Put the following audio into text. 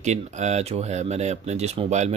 लेकिन जो है मैंने अपने जिस मोबाइल में।